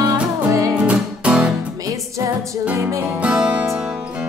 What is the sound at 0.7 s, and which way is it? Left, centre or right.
Music, centre.